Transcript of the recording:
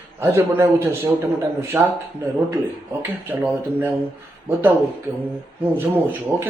આજે બનાવ્યું છે સેવ ટમેટાનું શાક ને રોટલી. ઓકે, ચાલો હવે તમને હું બતાવું કે હું જમું છું. ઓકે.